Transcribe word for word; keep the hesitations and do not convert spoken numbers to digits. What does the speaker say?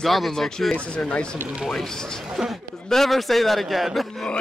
Goblin low key. Faces are nice and moist. Never say that again.